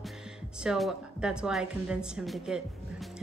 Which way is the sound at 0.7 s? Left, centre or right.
Centre.